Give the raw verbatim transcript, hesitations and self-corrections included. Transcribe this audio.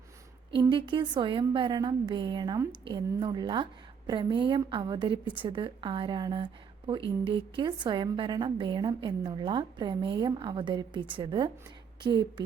ഇന്ത്യക്ക് സ്വയംഭരണം വേണം എന്നുള്ള പ്രമേയം അവതരിപ്പിച്ചത് ആരാണ്? അപ്പോൾ ഇന്ത്യക്ക് സ്വയംഭരണം വേണം എന്നുള്ള പ്രമേയം അവതരിപ്പിച്ചത് കെ പി.